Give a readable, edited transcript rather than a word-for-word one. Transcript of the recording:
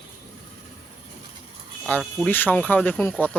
আর কুড়ির সংখ্যাও দেখুন কত।